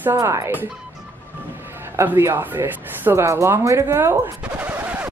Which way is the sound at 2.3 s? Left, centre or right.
Right.